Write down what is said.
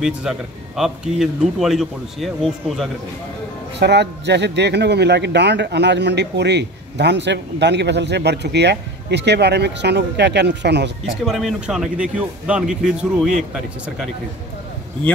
बीच जाकर आपकी ये लूट वाली जो पॉलिसी है वो उसको उजागर करेगी। सर, आज जैसे देखने को मिला कि डांड अनाज मंडी पूरी धान की फसल से भर चुकी है, इसके बारे में किसानों को क्या क्या नुकसान हो सकता है? इसके बारे में नुकसान है कि देखिए, धान की खरीद शुरू हुई 1 तारीख से, सरकारी खरीद।